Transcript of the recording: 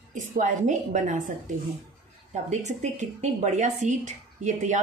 Square में बना सकते हो। तो आप देख सकते हैं कितनी बढ़िया सीट ये तैयार।